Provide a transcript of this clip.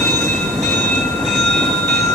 (no speech)